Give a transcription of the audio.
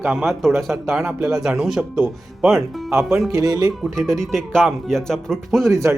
कामात थोडासा ताण आपल्याला जाणवू शकतो, पण आपण केलेले कुठेतरी ते काम याचा फ्रुटफुल रिझल्ट.